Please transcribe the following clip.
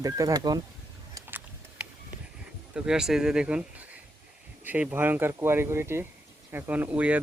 দেখতে থাকুন। তো ভিউয়ার্স, এই যে দেখুন সেই ভয়ঙ্কর কুয়ারি ঘুড়িটি এখন উড়িয়ে।